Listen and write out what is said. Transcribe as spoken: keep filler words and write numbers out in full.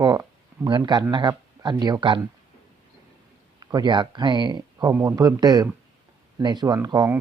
ก็เหมือนกันนะครับ อันเดียวกัน ก็อยากให้ข้อมูลเพิ่มเติม ในส่วนของ